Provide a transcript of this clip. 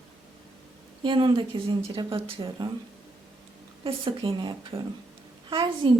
Yanındaki zincire batıyorum ve sık iğne yapıyorum. Her zincir